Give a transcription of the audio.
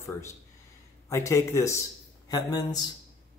First, I take this Hetman's